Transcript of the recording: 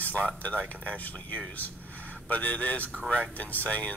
Slot that I can actually use. But it is correct in saying